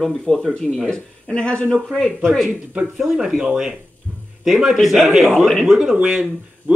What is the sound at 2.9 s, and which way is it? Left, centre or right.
A man's voice, centre.